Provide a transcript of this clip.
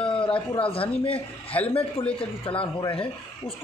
रायपुर राजधानी में हेलमेट को लेकर जो चालान हो रहे हैं उसको।